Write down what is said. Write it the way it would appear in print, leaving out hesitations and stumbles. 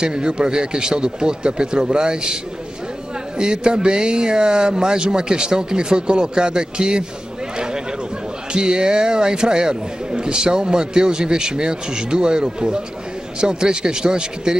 ICMBio para ver a questão do porto da Petrobras. E também mais uma questão que me foi colocada aqui, que é a Infraero, que são manter os investimentos do aeroporto. São três questões que teriam.